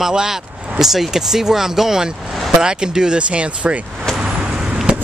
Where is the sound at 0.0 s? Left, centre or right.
Centre.